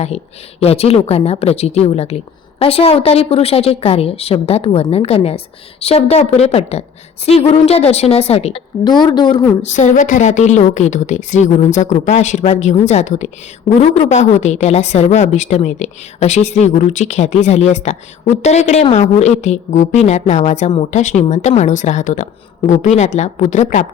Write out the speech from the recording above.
आहेत याची लोकांना प्रचिती येऊ लागली. अशा अवतारी पुरुषाचे कार्य शब्दात वर्णन करण्यास शब्द अपुरे पडतात. श्री गुरूंच्या दर्शनासाठी दूर दूरहून सर्व थरातील लोक येत होते. श्री गुरूंचा कृपा आशीर्वाद घेऊन जात होते. गुरुकृपा होते त्याला सर्व अभिष्ट मिळते अशी श्री गुरुची ख्याती झाली असता उत्तरेकडे माहूर येथे गोपीनाथ नावाचा मोठा श्रीमंत माणूस राहत होता. गोपीनाथला पुत्रप्राप्ती.